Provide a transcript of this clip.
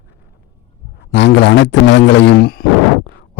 நாங்கள் அனைத்து மதங்களையும்.